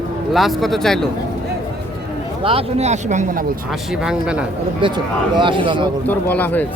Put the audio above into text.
Last কত চাইলো? Last উনি 80 ভাঙবে না বলছে। 80 ভাঙবে না। বেচো, 80 ভাঙবে। 70 বলা হয়েছে।